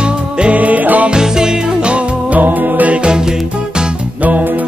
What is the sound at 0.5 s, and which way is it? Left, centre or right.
Music, right.